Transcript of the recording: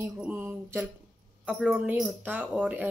Upload नहीं होता और।